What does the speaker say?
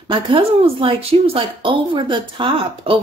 My cousin was like, she was like over the top.